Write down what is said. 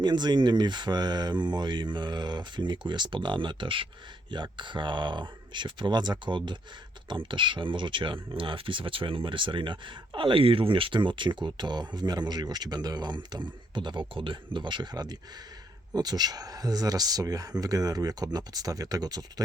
Między innymi w moim filmiku jest podane też, jak się wprowadza kod, to tam też możecie wpisywać swoje numery seryjne, ale i również w tym odcinku to w miarę możliwości będę Wam tam podawał kody do Waszych radii. No cóż, zaraz sobie wygeneruję kod na podstawie tego, co tutaj.